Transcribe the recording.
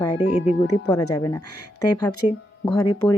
বাইরে এদিক ওদিক পরা যাবে না। তাই ভাবছি ঘরে পরে।